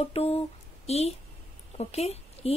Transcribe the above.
To E, okay, E.